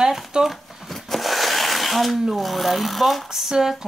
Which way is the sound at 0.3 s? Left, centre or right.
Right.